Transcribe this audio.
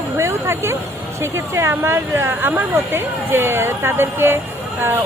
হয়েও থাকে, সেক্ষেত্রে আমার মতে যে তাদেরকে।